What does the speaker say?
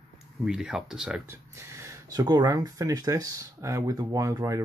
Really helped us out. So go around, finish this with the Wildrider